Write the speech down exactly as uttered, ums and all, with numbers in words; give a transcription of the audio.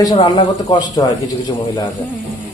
এসব রান্না করতে কষ্ট হয়, কিছু কিছু মহিলা আছে।